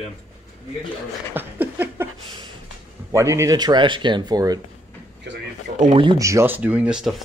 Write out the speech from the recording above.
Why do you need a trash can for it? Because I need to throw. Oh, were you just doing this to